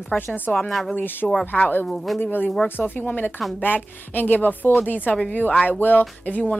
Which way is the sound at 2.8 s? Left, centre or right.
Left.